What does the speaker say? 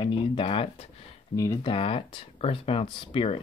I needed that. I needed that. Earthbound Spirit.